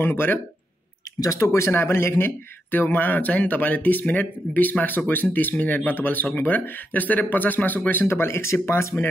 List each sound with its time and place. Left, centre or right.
0.0 s speech: left
1.2 s speech: left
1.7 s speech: left
8.1 s speech: left